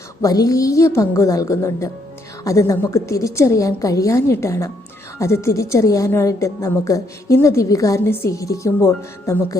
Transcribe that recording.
വലിയ പങ്ക് നൽകുന്നുണ്ട്. അത് നമുക്ക് തിരിച്ചറിയാൻ കഴിയാഞ്ഞിട്ടാണ്. അത് തിരിച്ചറിയാനായിട്ട് നമുക്ക് ഇന്ന് ദിവ്യകാരുണ്യം സ്വീകരിക്കുമ്പോൾ നമുക്ക്.